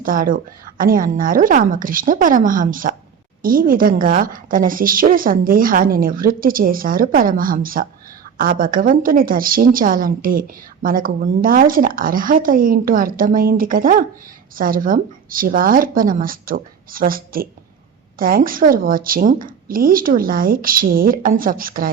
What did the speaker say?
అని అన్నారు రామకృష్ణ పరమహంస. ఈ విధంగా తన శిష్యుడి సందేహాన్ని నివృత్తి చేశారు పరమహంస. ఆ భగవంతుని దర్శించాలంటే మనకు ఉండాల్సిన అర్హత ఏంటో అర్థమైంది కదా. సర్వం శివార్పణమస్తు. స్వస్తి. Thanks for watching. Please do like, share and subscribe.